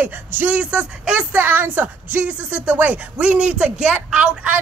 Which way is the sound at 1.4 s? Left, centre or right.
Right.